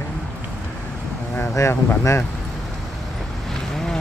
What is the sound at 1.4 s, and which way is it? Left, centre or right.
Speech, left.